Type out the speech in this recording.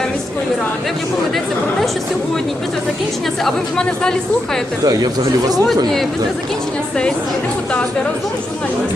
Міської ради, в якому йдеться про те, що сьогодні, після закінчення а ви мене взагалі слухаєте? Да, я взагалі вас слухаю. Сьогодні, після закінчення сесії, депутати разом з журналістами.